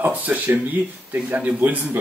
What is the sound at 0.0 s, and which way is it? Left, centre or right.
Speech, right.